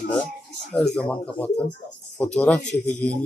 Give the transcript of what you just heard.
Her zaman kapatın. Fotoğraf çekeceğiniz.